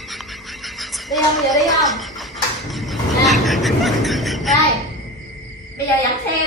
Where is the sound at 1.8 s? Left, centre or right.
Centre.